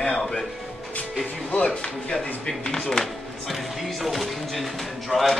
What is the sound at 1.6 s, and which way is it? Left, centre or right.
A man's voice, left.